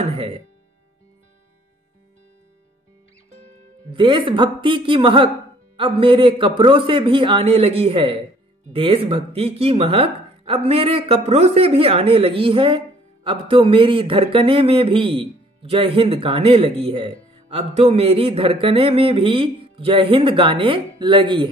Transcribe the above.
है। देशभक्ति की महक अब मेरे कपड़ों से भी आने लगी है। देशभक्ति की महक अब मेरे कपड़ों से भी आने लगी है। अब तो मेरी धड़कने में भी जय हिंद गाने लगी है। अब तो मेरी धड़कने में भी जय हिंद गाने लगी।